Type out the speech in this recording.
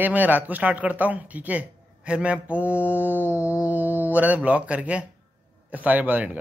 मैं रात को स्टार्ट करता हूँ, ठीक है, फिर मैं पूरा ब्लॉग करके इफ्तार के बाद एंड।